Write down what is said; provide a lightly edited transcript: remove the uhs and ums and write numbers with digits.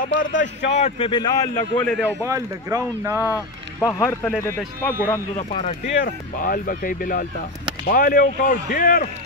زبردست شاټ په بلال لګولی دی او بال د ګراوند نه بهر تللی دی د 6 رنزو دپاره. ډېر بال به کوي بلال ته، بال یې وکاو ډېر.